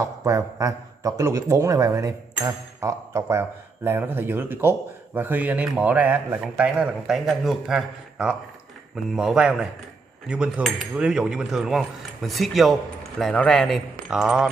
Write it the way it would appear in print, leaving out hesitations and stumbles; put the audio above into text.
Chọt vào ha, chọt cái lục giác 4 này vào này anh em ha. Đó, chọt vào là nó có thể giữ được cái cốt. Và khi anh em mở ra là con tán đó là con tán ra ngược ha. Đó, mình mở vào này như bình thường, ví dụ như bình thường đúng không, mình siết vô là nó ra anh em. Đó.